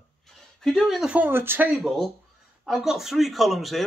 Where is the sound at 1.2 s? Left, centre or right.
Right.